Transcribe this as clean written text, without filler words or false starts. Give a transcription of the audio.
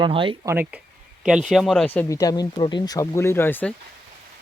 হয়, অনেক ক্যালসিয়ামও রয়েছে, ভিটামিন, প্রোটিন সবগুলোই রয়েছে।